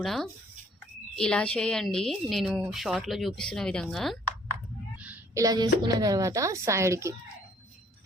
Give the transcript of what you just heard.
కూడా ఇలా చేయండి, నేను షార్ట్లో చూపిస్తున్న విధంగా. ఇలా చేసుకున్న తర్వాత సైడ్కి.